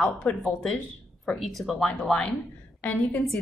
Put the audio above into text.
Output voltage for each of the line to line, and you can see